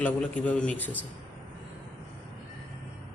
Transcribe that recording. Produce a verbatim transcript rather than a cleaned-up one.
মশলাগুলো কীভাবে মিক্স হয়েছে।